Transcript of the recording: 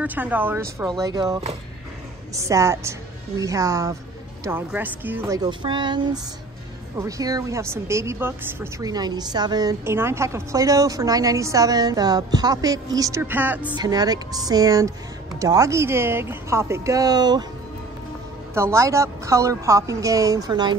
$10 for a Lego set. We have Dog Rescue, Lego Friends. Over here we have some baby books for $3.97, a 9-pack of Play-Doh for $9.97, the Poppit Easter Pets, Kinetic Sand Doggy Dig, Poppit Go, the Light Up Color Popping Game for $9.